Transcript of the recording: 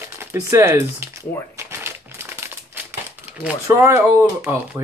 It says, Warning. Warning. Try all of... Oh, wait.